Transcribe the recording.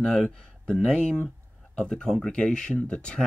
Know the name of the congregation, the